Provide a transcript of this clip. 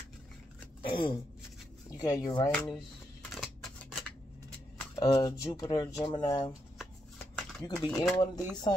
You got Uranus, Jupiter, Gemini. You could be any one of these signs.